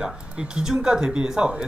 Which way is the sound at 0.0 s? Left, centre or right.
Centre.